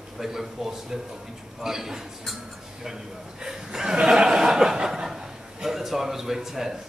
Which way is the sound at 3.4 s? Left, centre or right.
Centre.